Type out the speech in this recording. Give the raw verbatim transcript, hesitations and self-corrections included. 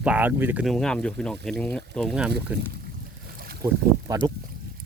ปลามีแต่ขึ้นงามอยู่พี่น้องเห็นตัวงามอยู่ขึ้น พุดพุดปลาดุก